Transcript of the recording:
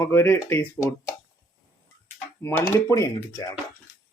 നമുക്കൊരു ടീസ്പൂൺ മല്ലിപ്പൊടി അങ്ങോട്ട് ചേർക്കാം.